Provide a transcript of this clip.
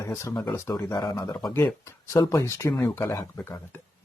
ಹೆಸರನ್ನ ಗಳಿಸಿದವರು ಇದ್ದಾರಾ ಅನ್ನೋದರ ಬಗ್ಗೆ ಸ್ವಲ್ಪ ಹಿಸ್ಟ್ರಿನ ನೀವು ಕಲೆ ಹಾಕಬೇಕಾಗತ್ತೆ.